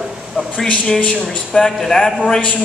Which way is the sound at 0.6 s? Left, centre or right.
Left.